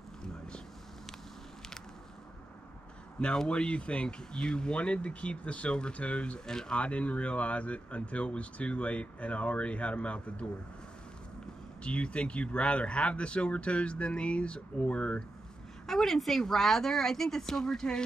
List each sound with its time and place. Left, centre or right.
3.4 s speech: left
6.4 s speech: centre
6.8 s speech: left
11.8 s speech: left
15.9 s speech: centre